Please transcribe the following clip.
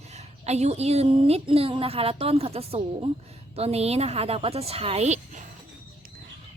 อายุยืนนิดนึงนะคะ แล้วต้นเขาจะสูงตัวนี้นะคะเราก็จะใช้